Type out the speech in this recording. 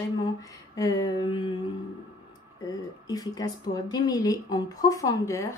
Vraiment efficace pour démêler en profondeur.